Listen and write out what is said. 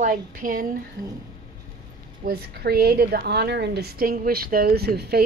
Flag pin was created to honor and distinguish those who